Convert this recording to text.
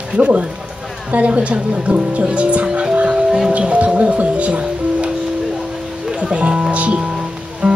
如果大家会唱这首歌，我们就一起唱，好不好？我们就来同乐会一下。预备起。